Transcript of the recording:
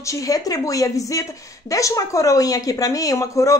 Te retribuir a visita. Deixa uma coroinha aqui pra mim, uma coroa.